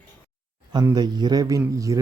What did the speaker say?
அந்த இரவின்.